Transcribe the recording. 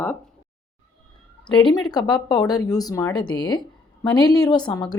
Readymade kebab powder use ಮಾಡದೆ ಮನೆಯಲ್ಲಿರುವ ಸಾಮಗ್ರಿ.